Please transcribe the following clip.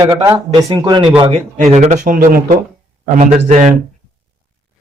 জায়গাটা বেসিং করে নিব আগে। এই জায়গাটা সুন্দর মতো আমাদের যে।